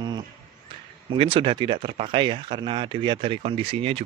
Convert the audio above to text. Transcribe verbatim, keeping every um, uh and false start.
Mungkin sudah tidak terpakai ya, karena dilihat dari kondisinya juga.